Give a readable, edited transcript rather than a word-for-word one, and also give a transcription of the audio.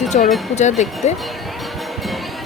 চড়ক পূজা দেখতে।